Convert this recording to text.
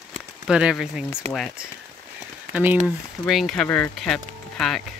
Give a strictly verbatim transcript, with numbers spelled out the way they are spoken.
But everything's wet. I mean, the rain cover kept the pack.